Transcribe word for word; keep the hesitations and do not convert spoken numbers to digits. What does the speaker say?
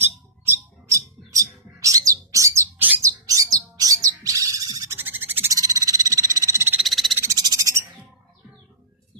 (no speech)